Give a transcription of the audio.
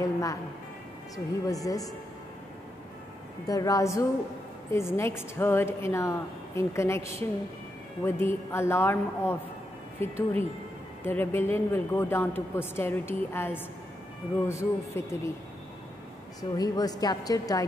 Man. So he was this. The Razu is next heard in connection with the alarm of Fituri. The rebellion will go down to posterity as Rozu Fituri. So he was captured, tied